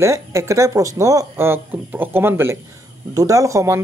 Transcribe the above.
একেটাই প্ৰশ্ন, অকণমান বেলেগ। দুডাল সমান।